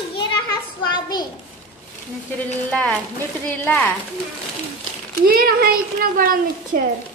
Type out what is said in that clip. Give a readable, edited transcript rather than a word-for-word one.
ये रहा सोयाबीन। न्यूट्रेला, न्यूट्रेला। ये रहा इतना बड़ा मिक्सचर।